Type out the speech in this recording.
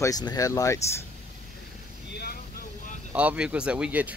Placing the headlights. All vehicles that we get